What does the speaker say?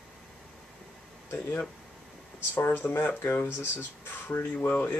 But yep, as far as the map goes, this is pretty well